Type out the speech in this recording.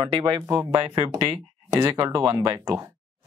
25 by 50 is equal to 1 by 2.